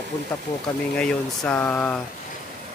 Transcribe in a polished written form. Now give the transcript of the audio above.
Punta po kami ngayon sa